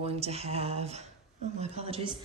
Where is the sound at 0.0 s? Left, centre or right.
Right.